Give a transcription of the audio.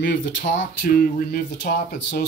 Remove the top. To remove the top, it's so